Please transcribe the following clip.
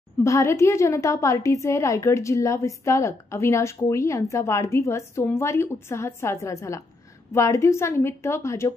भारतीय जनता पार्टीचे रायगड जिल्हा विस्तारक अविनाश कोळी यांचा वाढदिवस सोमवारी उत्साहात साजरा झाला. वाढदिवसानिमित्त भाजप.